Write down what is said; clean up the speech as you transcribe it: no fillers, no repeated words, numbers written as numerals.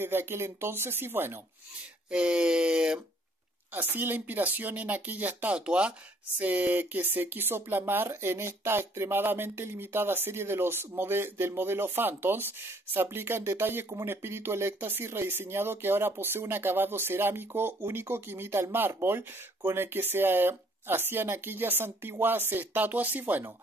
Desde aquel entonces y bueno, así la inspiración en aquella estatua que se quiso plasmar en esta extremadamente limitada serie del modelo Phantoms se aplica en detalles como un espíritu del éxtasis rediseñado que ahora posee un acabado cerámico único que imita el mármol con el que se hacían aquellas antiguas estatuas y bueno.